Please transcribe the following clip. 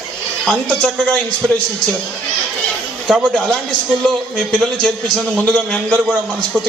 అంత చక్కగా ఇన్స్పిరేషన్ ఇచ్చారు. కాబట్టి అలాంటి స్కూల్లో మీ పిల్లల్ని చేర్పించినందుకు ముందుగా మీ అందరూ కూడా మనస్ఫూర్తి.